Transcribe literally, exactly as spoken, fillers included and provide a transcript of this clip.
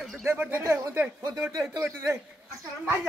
দে দে দে দে দে দে দে।